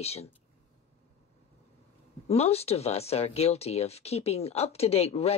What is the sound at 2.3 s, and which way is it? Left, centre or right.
Speech, left.